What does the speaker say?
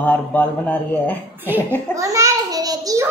बाहर बाल बना रही है। और मैं रहती हूँ।